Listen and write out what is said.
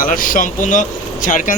Colour সম্পূর্ণ ঝাড়খান্ড।